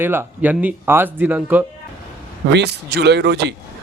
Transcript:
यांनी आज दिनांक 20 जुलै रोजी.